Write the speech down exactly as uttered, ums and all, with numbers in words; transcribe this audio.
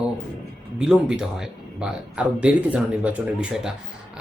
বিলম্বিত হয় বা আরও দেরিতে যেন নির্বাচনের বিষয়টা।